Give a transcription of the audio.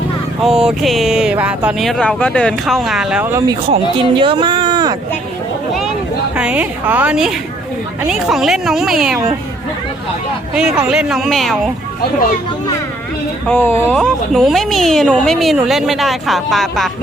โอเคมาตอนนี้เราก็เดินเข้างานแล้วเรามีของกินเยอะมาก อยากกินของเล่น ไหนอ๋ออันนี้ของเล่นน้องแมว นี่ของเล่นน้องแมว น้องหมา โอ้หนูไม่มี หนูไม่มี หนูเล่นไม่ได้ค่ะป่าป่า。